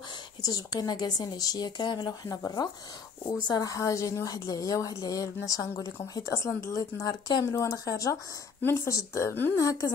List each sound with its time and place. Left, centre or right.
0.4 s a woman's voice: left
2.0 s a woman's voice: left
6.8 s a woman's voice: left